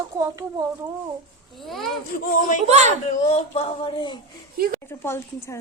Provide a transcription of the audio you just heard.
কত বড়! ও মাই গড, ও বাবা রে! একটা পলিথিন ছাড়া।